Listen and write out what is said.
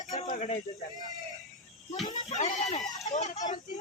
पकडायचं त्यांना. म्हणूनच.